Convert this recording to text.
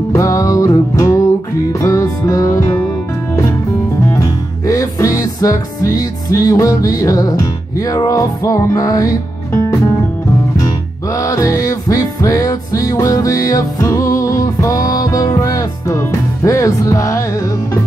About a goalkeeper's love. If he succeeds, he will be a hero for night. But if he fails, he will be a fool for the rest of his life.